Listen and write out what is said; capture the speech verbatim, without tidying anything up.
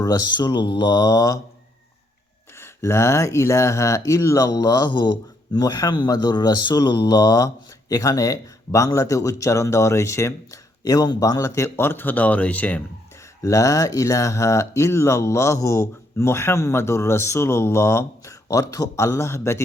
রাসূলুল্লাহ। লা ইলাহা ইল্লাল্লাহু মুহাম্মাদুর রাসূলুল্লাহ। এখানে বাংলাতে উচ্চারণ দেওয়া রয়েছে এবং বাংলাতে অর্থ দেওয়া রয়েছে। লা ইলাহা ইল্লাল্লাহু মুহাম্মাদুর রাসূলুল্লাহ অর্থ আল্লাহ ব্যতীত।